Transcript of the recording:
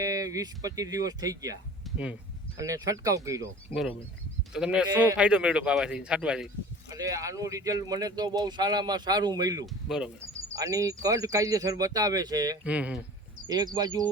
20-25 દિવસ થઈ ગયા અને છંટકાવ કર્યો. બરોબર, તો તમને શું ફાયદો મળ્યો પાવાથી, છાંટવાથી? અને આનું રિઝલ્ટ મને તો બહુ સારામાં સારું મળ્યું. આની કદ કાયદેસર બતાવે છે. હમ હમ એક બાજુ.